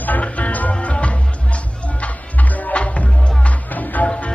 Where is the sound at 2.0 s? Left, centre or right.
Left.